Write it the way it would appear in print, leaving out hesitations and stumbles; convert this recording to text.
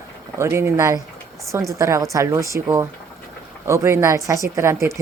어린이날 손주들하고 잘 노시고 어버이날 자식들한테.